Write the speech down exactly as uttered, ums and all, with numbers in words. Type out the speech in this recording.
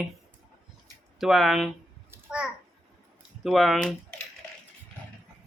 Tuang. Tuang.